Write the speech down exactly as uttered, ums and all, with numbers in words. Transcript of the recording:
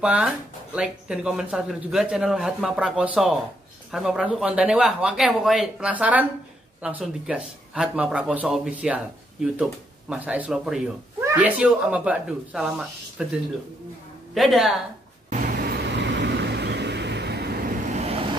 Lupa like dan komen subscribe juga channel Hatma Prakoso. Hatma Prakoso kontennya wah wakeh pokoknya, penasaran langsung digas Hatma Prakoso official YouTube Mas Ais Lover yo. Yes yo, ama bakdu, salam bedendo. Dadah.